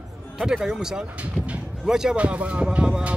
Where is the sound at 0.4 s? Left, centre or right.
Centre.